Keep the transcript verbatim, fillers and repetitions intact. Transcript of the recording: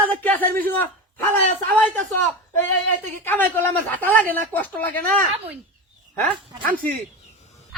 ক্যাশের মিশিং ফালায় চাবাইতাছ, এই এই এই কি কামাই করলে আমার ঝাঁটা লাগে না, কষ্ট লাগে না? থামুন। হ্যাঁ, থামছি।